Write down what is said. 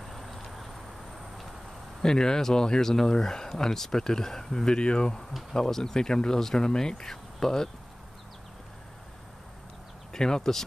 Hey guys, well here's another unexpected video I wasn't thinking I was going to make, but came out this